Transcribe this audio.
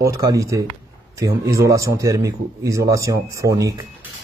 Haute qualité، فيهم isolation thermique و isolation phonique.